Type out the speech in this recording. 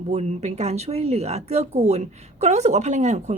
บุญ เป็นการช่วยเหลือเกื้อกูล ก็รู้สึกว่าพลังงานของคน